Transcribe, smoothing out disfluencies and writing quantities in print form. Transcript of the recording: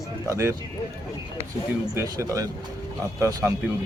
তাদের স্মৃতির উদ্দেশ্যে, তাদের আত্মার শান্তির।